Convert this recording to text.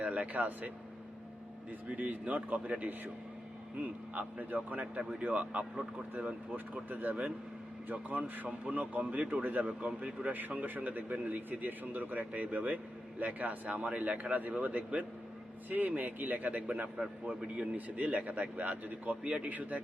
লেখা আছে, "This video is not copyright issue." আপনি যখন একটা ভিডিও আপলোড করতে যাবেন, পোস্ট করতে যাবেন, যখন সম্পূর্ণ কমপ্লিট উঠে যাবে, কমপ্লিট ওঠার সঙ্গে সঙ্গে দেখবেন লিখতে দিয়ে সুন্দর করে একটা এইভাবে লেখা আছে। আমার এই লেখাটা যেভাবে দেখবেন, সেম একই লেখা দেখবেন আপনার ভিডিওর নিচে দিয়ে লেখা থাকবে। আর যদি কপিরাইট ইস্যু থাকে।